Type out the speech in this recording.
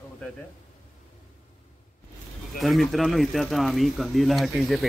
होत आहे ते. तर मित्रांनो, इथे आता आम्ही कंदिलासाठी जे